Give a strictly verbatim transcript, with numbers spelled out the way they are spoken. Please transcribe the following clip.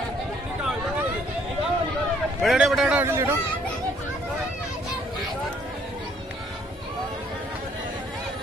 बेटा बेटा बेटा।